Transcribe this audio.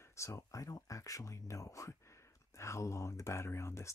So I don't actually know how long the battery on this